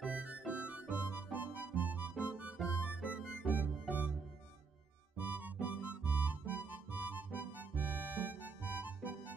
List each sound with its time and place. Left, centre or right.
0.0 s music: right
3.5 s music: right
5.1 s music: right